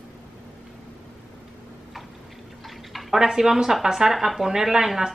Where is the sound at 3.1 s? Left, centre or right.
Centre.